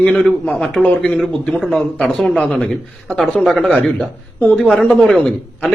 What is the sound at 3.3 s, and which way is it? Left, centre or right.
Speech, centre.